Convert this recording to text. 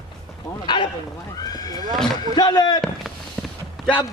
Jalan.